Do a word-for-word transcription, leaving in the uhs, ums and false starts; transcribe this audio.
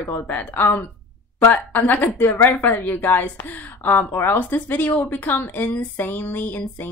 Go to bed. Um, but I'm not gonna do it right in front of you guys, um, or else this video will become insanely, insanely.